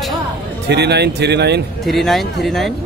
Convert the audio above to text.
3939 3939।